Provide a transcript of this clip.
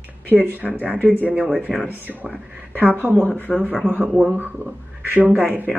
PH 他们家这个洁面我也非常喜欢，它泡沫很丰富，然后很温和，使用感也非常。